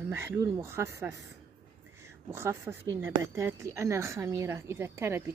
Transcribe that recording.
محلول مخفف للنباتات، لأن الخميرة إذا كانت.